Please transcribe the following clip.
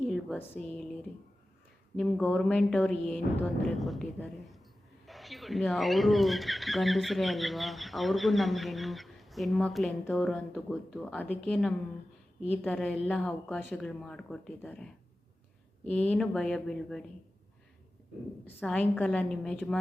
ಇಲ್ಲಿ ಬಸ್ ಇಳೀರಿ. ನಿಮ್ಮ ಗೌರ್ಮೆಂಟವ್ರು ಏನು ತೊಂದರೆ ಕೊಟ್ಟಿದ್ದಾರೆ? ಅವರು ಗಂಡಸರೇ ಅಲ್ವಾ? ಅವ್ರಿಗೂ ನಮ್ಮ ಹೆಣ್ಮಕ್ಳು ಎಂಥವ್ರು ಅಂತ ಗೊತ್ತು. ಅದಕ್ಕೆ ನಮ್ಮ ಈ ಥರ ಎಲ್ಲ ಅವಕಾಶಗಳು ಮಾಡಿಕೊಟ್ಟಿದ್ದಾರೆ. ಏನು ಭಯ ಬೀಳಬೇಡಿ. ಸಾಯಂಕಾಲ ನಿಮ್ಮ ಯಜಮಾನ್.